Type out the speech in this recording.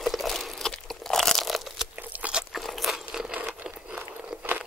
(no speech)